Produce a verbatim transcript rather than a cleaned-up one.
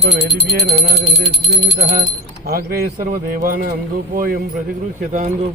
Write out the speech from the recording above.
దివ్యే నానాగంధే సుసంహితః ఆగ్రేయ సర్వదేవానాం ధూపోయం ప్రతిగృహ్యతాం.